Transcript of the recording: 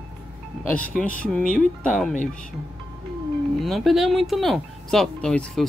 Acho que uns 1.000 e tal mesmo. Não perdeu muito não. Pessoal, então esse foi o